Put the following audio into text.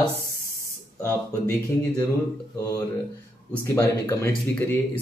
आप देखेंगे जरूर और उसके बारे में कमेंट्स भी करिए।